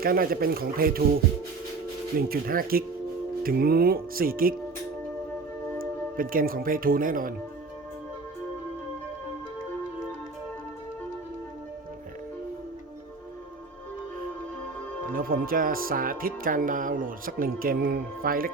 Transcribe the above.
ก็น่าจะเป็นของ Play 2 1.5 กิก ถึง 4 กิก เป็นเกมของ Play 2 แน่นอน แล้วผมจะสาธิตการดาวน์โหลดสักหนึ่งเกมไฟล์